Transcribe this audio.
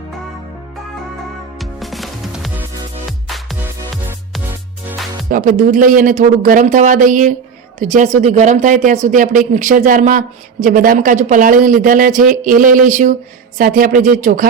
તો આપણે દૂધ લઈ અને થોડુંક ગરમ થવા દઈએ. તો જ્યાં સુધી ગરમ થાય ત્યાં સુધી આપણે એક મિક્સર જારમાં જે બદામ કાજુ પલાળીને લીધેલા છે એ લઈ લઈશું. સાથે આપણે જે ચોખા